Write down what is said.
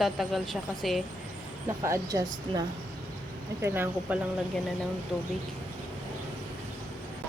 Tatagal siya kasi naka-adjust na. Ay, kailangan ko palang lagyan na ng tubig.